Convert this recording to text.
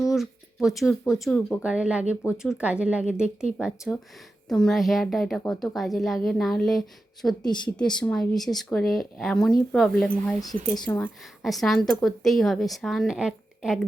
প্রচুর প্রচুর উপকারে লাগে, প্রচুর কাজে লাগে। দেখতেই পাচ্ছ তোমরা হেয়ার ডাইটা কত কাজে লাগে। নাহলে সত্যি শীতের সময় বিশেষ করে এমনই প্রবলেম হয় শীতের সময়। আর স্নান তো করতেই হবে, স্নান এক এক।